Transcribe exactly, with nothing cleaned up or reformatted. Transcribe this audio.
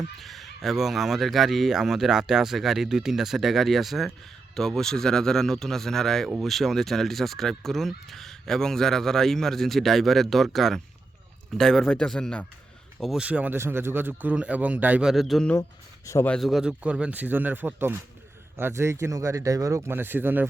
এবং আমাদের গাড়ি আমাদের হাতে আছে, গাড়ি দুই তিনটা চারটা গাড়ি আছে। তো অবশ্যই যারা যারা নতুন আছেন তারা অবশ্যই আমাদের চ্যানেলটি সাবস্ক্রাইব করুন। এবং যারা যারা ইমার্জেন্সি ড্রাইভারের দরকার, ড্রাইভার পাইতেছেন না, অবশ্যই আমাদের সঙ্গে যোগাযোগ করুন। এবং ড্রাইভারের জন্য সবাই যোগাযোগ করবেন সিজনের প্রথম, আর যেই কোনো গাড়ি ড্রাইভার হোক, মানে সিজনের।